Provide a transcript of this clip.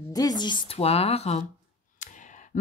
Des histoires.